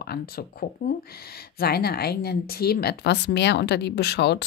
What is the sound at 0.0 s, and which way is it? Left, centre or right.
Speech, left.